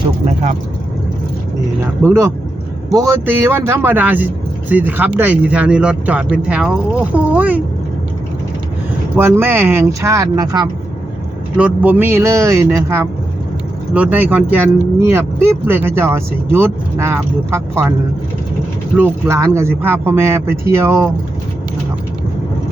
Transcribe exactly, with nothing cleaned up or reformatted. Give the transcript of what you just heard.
สุขนะครับ นี่นะเบิ่งดู ปกติวันธรรมดาสิสิขับได้ที่แถวนี้รถจอดเป็นแถว โอ้โหย วันแม่แห่งชาตินะครับ รถบ่มีเลยนะครับ รถในขอนแก่นเงียบปิ๊บเลยเขาเจ้าสิหยุดนะครับหรือพักผ่อน ลูกหลานกับสิพาพ่อแม่ไปเที่ยว นะครับ